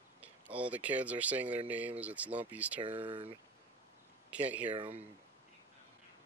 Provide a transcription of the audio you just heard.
All the kids are saying their names. It's Lumpy's turn. Can't hear them.